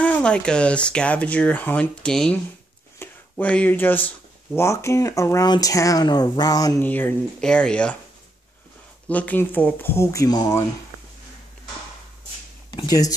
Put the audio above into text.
Of like a scavenger hunt game where you're just walking around town or around your area looking for Pokemon. Just